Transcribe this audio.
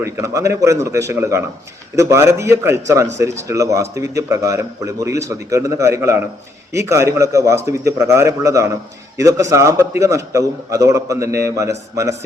ഒഴിക്കണം. അങ്ങനെ കുറെ നിർദ്ദേശങ്ങൾ കാണാം. ഇത് ഭാരതീയ കൾച്ചർ അനുസരിച്ചിട്ടുള്ള വാസ്തുവിദ്യ പ്രകാരം കുളിമുറിയിൽ ശ്രദ്ധിക്കേണ്ടുന്ന കാര്യങ്ങളാണ്. ഈ കാര്യങ്ങളൊക്കെ വാസ്തുവിദ്യ പ്രകാരമുള്ളതാണ്. ഇതൊക്കെ സാമ്പത്തിക നഷ്ടവും അതോടൊപ്പം തന്നെ.